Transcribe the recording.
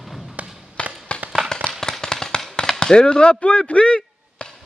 Et le drapeau est pris.